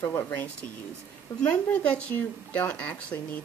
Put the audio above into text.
For what range to use. Remember that you don't actually need